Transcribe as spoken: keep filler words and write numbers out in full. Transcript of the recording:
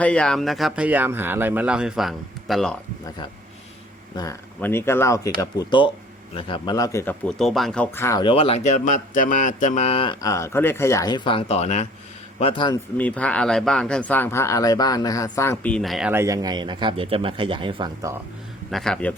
ยายามนะครับพยายามหาอะไรมาเล่าให้ฟังตลอดนะครับ นะวันนี้ก็เล่าเกี่ยวกับปู่โต๊ะนะครับ มาเล่าเกี่ยวกับปู่โต๊ะบ้างคร่าวๆเดี๋ยววันหลังจะมาจะมาจะมาเอ่อเขาเรียกขยายให้ฟังต่อนะ ว่าท่านมีพระอะไรบ้างท่านสร้างพระอะไรบ้างนะฮะสร้างปีไหนอะไรยังไงนะครับ เดี๋ยวจะมาขยายให้ฟังต่อนะครับเดี๋ยว